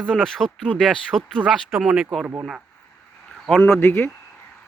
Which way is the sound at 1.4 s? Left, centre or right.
Centre.